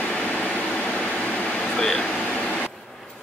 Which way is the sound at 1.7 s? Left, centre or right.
Centre.